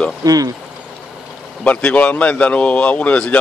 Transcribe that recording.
Particolarmente a uno che si chiama.